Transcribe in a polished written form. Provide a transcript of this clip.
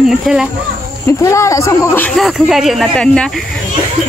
Mitela. Mitela, na·songkoba gari on·atana.